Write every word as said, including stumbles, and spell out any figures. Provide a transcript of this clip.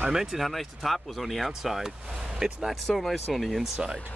I mentioned how nice the top was on the outside. It's not so nice on the inside.